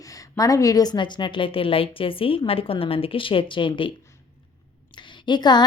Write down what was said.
మన వీడియోస్ నచ్చినట్లయితే లైక్ చేసి మరికొంతమందికి షేర్ చేయండి. ఇక.